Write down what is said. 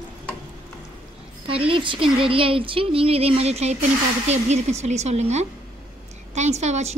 கறி leaf chicken ready ஆயிடுச்சு. நீங்களும் இதே மாதிரி ட்ரை பண்ணி பார்த்துட்டு எப்படி இருக்குன்னு சொல்லி சொல்லுங்கள். Thanks for வாட்சிங்.